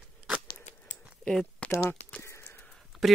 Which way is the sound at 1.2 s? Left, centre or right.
Centre.